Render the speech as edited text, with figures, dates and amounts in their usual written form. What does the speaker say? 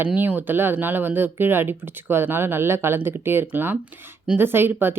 தண்ணியும் ஊற்றலை, அதனால வந்து கீழே அடி பிடிச்சிக்கும். அதனால் நல்லா கலந்துக்கிட்டே இருக்கலாம். இந்த சைடு.